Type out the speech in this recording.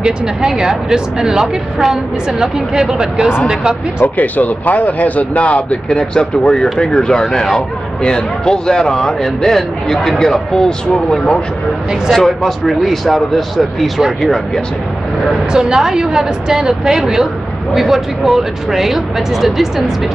Get in a hangar, you just unlock it from this unlocking cable that goes in the cockpit. Okay, so the pilot has a knob that connects up to where your fingers are now and pulls that on, and then you can get a full swiveling motion. Exactly. So it must release out of this piece right here, I'm guessing. So now you have a standard tailwheel with what we call a trail, that is the distance between